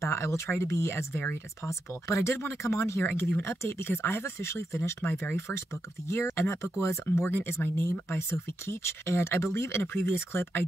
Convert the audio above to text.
I will try to be as varied as possible. But I did want to come on here and give you an update because I have officially finished my very first book of the year, and that book was Morgan Is My Name by Sophie Keetch. And I believe in a previous clip, I